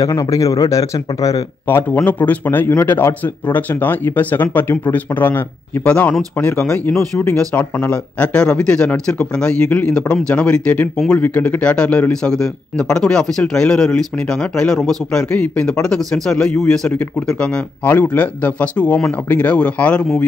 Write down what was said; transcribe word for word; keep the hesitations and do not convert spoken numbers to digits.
ஜெகன் அப்படிங்கிறவர் டைரக்ஷன் பண்றாரு. பார்ட் ஒன்னு ப்ரொடியூஸ் பண்ண United arts production தான் இப்போ செகண்ட் பார்ட்டியும் ப்ரொடியூஸ் பண்றாங்க. இப்பதான் அனௌன்ஸ் பண்ணிருக்காங்க, இன்னும் ஷூட்டிங்கை ஸ்டார்ட் பண்ணல. ஆக்டர் ரவிதேஜா நடிச்சிருக்க படம் தான் ஈகிள். இந்த படம் ஜனவரி தேர்ட்டின் பொங்கல் வீக்கெண்டுக்கு தியேட்டர்ல ரிலீஸ் ஆகுது. இந்த படத்துடைய அஃபிஷியல் ட்ரைலரை ரிலீஸ் பண்ணிட்டாங்க. ட்ரைலர் ரொம்ப சூப்பரா இருக்கு. இப்போ இந்த படத்துக்கு சென்சார்ல யூஏ சர்டிஃபிகேட் கொடுத்திருக்காங்க. ஹாலிவுட்ல the first Oman அப்படிங்கிற ஒரு ஹாரர் மூவி.